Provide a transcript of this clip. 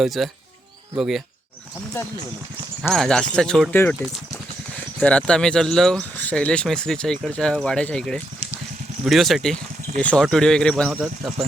बघूया. हां, जास्त छोटे छोटेच. तर आता आम्ही चाललो शैलेश मिस्त्रीच्या इकडच्या वाड्याच्या इकडे व्हिडिओसाठी, जे शॉर्ट व्हिडिओ वगैरे बनवतात आपण.